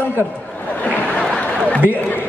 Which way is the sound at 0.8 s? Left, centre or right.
Left.